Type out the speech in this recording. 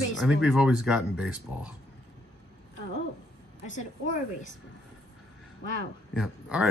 I think we've always gotten baseball. Oh, I said or baseball. Wow. Yeah. All right.